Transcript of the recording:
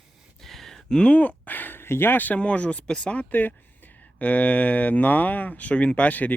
Ну, я ще можу списати на що він перший рік.